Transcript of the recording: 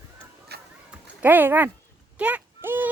แกะก่อน แกะเอ